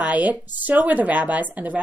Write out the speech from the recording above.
By it, so were the rabbis, and the